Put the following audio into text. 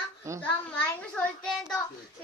तो हम माइंड में सोचते हैं तो।